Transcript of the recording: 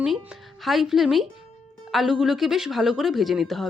নেই, হাই ফ্লেমেই আলুগুলোকে বেশ ভালো করে ভেজে নিতে হবে।